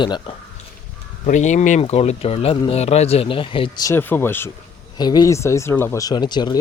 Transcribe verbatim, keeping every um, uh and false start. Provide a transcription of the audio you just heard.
Premium ക്വാളിറ്റിയുള്ള നിറജന H F പശു, heavy സൈസിലുള്ള പശുവാണ്. ചെറിയ.